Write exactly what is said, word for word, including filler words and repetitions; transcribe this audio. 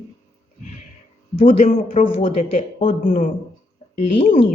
Будемо проводити одну лінію.